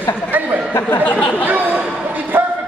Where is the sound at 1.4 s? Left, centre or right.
Right.